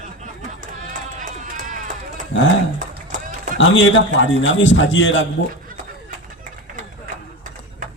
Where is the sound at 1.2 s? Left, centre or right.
Right.